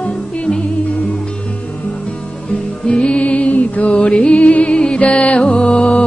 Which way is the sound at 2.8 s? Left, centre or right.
Left.